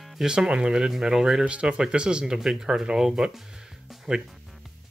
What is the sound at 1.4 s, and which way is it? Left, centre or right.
Speech, right.